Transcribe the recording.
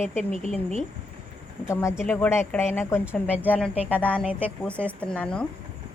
అయితే మిగిలింది. ఇంకా మధ్యలో కూడా ఎక్కడైనా కొంచెం బెజ్జాలు ఉంటాయి కదా అని అయితే పూసేస్తున్నాను.